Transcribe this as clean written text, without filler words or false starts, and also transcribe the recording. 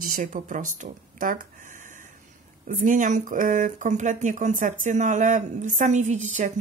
Dzisiaj po prostu, tak? Zmieniam kompletnie koncepcję, no ale sami widzicie, jak